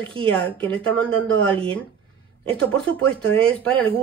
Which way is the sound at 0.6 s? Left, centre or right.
Centre.